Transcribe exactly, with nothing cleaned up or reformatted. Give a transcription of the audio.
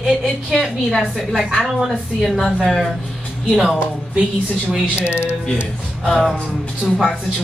It, it can't be that ser- like I don't want to see another, you know, Biggie situation, Yeah. um, Tupac situation.